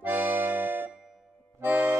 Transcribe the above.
(no speech)